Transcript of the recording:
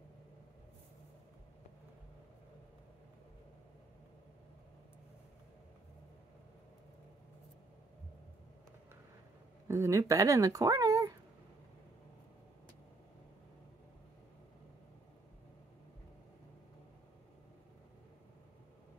There's a new bed in the corner.